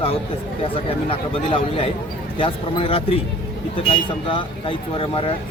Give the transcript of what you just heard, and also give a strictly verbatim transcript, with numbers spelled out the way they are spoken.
आहोत. त्यास- त्यासाठी आम्ही नाकाबंदी लावलेली आहे. त्याचप्रमाणे रात्री इथं काही समजा काही चोऱ्या माऱ्या.